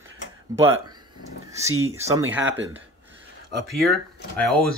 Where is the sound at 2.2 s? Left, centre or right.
Right.